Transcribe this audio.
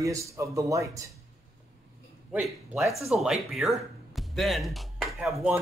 Of the light. Wait, Blatz is a light beer? Then have one.